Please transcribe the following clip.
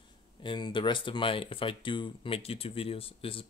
In the rest of my, if I do make YouTube videos, this is